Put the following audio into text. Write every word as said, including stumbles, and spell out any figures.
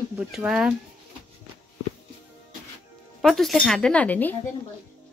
भुटुवा। पतुसले खाँदैन अरे नि।